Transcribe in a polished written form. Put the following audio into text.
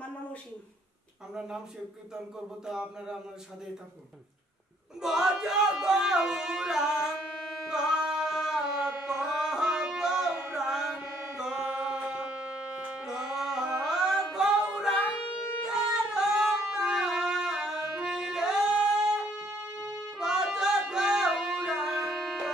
আমার নাম অসীম। আমরা নাম সংকীর্তন করবো, তা আপনারা আমার সাথেই থাকুন। ভজ গৌরাঙ্গ কহ গৌরাঙ্গ গৌরাঙ্গের নাম রে, ভজ গৌরাঙ্গ।